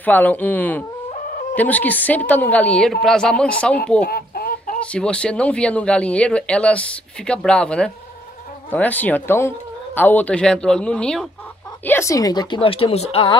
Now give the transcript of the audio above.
Falam temos que sempre estar no galinheiro para as amansar um pouco. Se você não vier no galinheiro, elas ficam bravas, né? Então é assim, ó. Então a outra já entrou ali no ninho. E assim, gente, aqui nós temos a